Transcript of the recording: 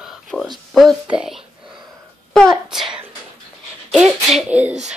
for his birthday. But it is.